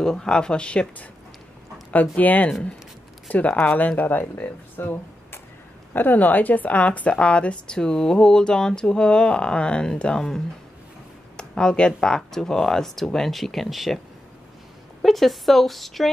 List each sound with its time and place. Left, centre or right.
0.0 s a woman's voice: centre